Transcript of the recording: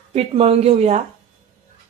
पीठ मळून घेऊया.